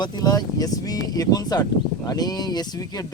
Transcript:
सुरुवातीला SV 59 आणि SVK.